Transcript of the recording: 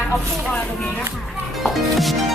เอาพูดอะไรตรงนี้นะคะ